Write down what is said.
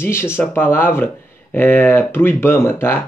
Existe essa palavra para o IBAMA, tá?